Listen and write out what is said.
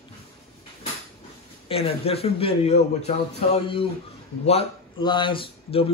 In a different video, which I'll tell you what lines they'll be.